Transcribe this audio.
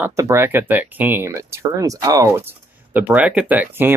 Not the bracket that came. It turns out the bracket that came